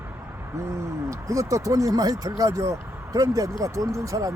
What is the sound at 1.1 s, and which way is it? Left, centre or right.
Speech, right.